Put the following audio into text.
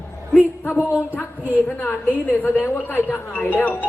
นี่ถ้าพระองค์ชักถี่ขนาดนี้เนี่ยแสดงว่าใกล้จะหายแล้ว